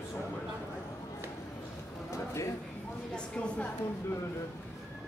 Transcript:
Est-ce qu'on peut prendre le